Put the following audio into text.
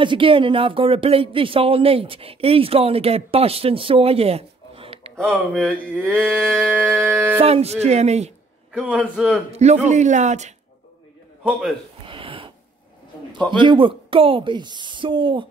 Again, and I've got to bleep this all night. He's going to get bashed and so are you. Oh, mate, yeah. Thanks, Jamie. Come on, son. Lovely lad. Hop it. Hop it. Your gob is so